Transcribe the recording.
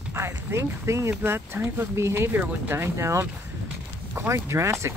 I think that type of behavior would die down quite drastically.